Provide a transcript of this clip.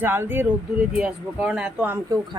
জাল দিয়ে রোদ্দুরে দিয়ে আসবো, কারণ এত আম কেউ খায়।